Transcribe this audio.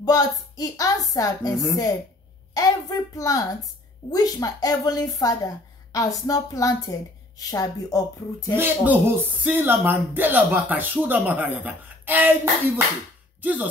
But he answered and said, Every plant which my heavenly Father has not planted shall be uprooted up. Any evil thing. Jesus.